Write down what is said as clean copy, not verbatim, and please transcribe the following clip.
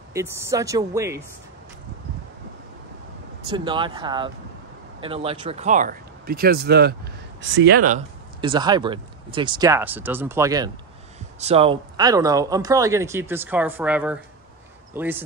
It's such a waste to not have an electric car because the Sienna is a hybrid. It takes gas, it doesn't plug in. So I don't know. I'm probably going to keep this car forever, at least.